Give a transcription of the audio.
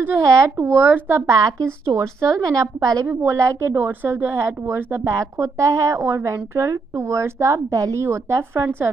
जो है towards the back is dorsal. मैंने आपको पहले भी बोला है कि डोर्सल जो है towards the back होता है और ventral towards the बेली होता है, फ्रंट।